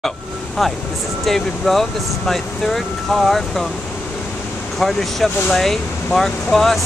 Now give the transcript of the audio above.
Hi, this is David Rowe. This is my third car from Carter Chevrolet, Marcross.